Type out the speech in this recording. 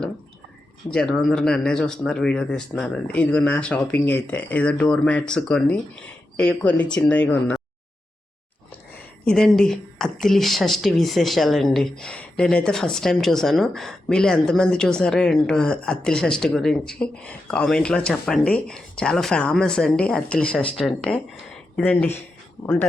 జనం అందరూ నన్నే చూస్తున్నారు, వీడియో తీస్తున్నానండి. ఇదిగో నా షాపింగ్ అయితే ఏదో డోర్ మ్యాట్స్ కొన్ని, కొన్ని చిన్నవి కొన్నా. ఇదండి అత్తిలి షష్ఠి విశేషాలండి. నేనైతే ఫస్ట్ టైం చూసాను. మీలో ఎంతమంది చూసారో ఏంటో అత్తిలి షష్ఠి గురించి కామెంట్లో చెప్పండి. చాలా ఫేమస్ అండి అత్తిలి షష్ఠి అంటే. ఇదండి, ఉంటా.